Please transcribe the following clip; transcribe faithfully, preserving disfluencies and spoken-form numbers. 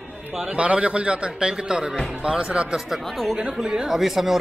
बारह बजे खुल जाता है। टाइम कितना हो रहा है अभी? बारह से रात दस तक। हाँ तो हो गया ना, खुल गया। अभी समय।